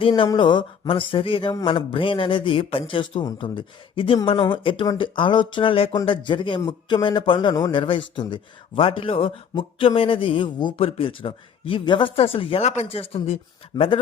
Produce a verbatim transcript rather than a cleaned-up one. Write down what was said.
అధీనంలో మన శరీరం, మన బ్రెయిన్ అనేది పనిచేస్తూ ఉంటుంది. ఇది మనం ఎటువంటి ఆలోచన లేకుండా జరిగే ముఖ్యమైన పనులను నిర్వహిస్తుంది. వాటిలో ముఖ్యమైనది ఊపిరి పీల్చడం. ఈ వ్యవస్థ అసలు ఎలా పనిచేస్తుంది? మెదడు.